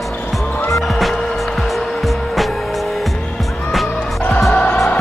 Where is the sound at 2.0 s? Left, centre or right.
Centre.